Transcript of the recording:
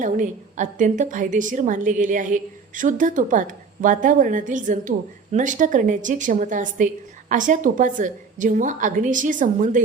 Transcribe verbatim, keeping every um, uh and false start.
लावणे अत्यंत फायदेशीर मानले गेले आहे. शुद्ध तुपात वातावरणातील जंतू नष्ट करण्याची क्षमता असते. अशा तुपाचं जेव्हा अग्नीशी संबंध.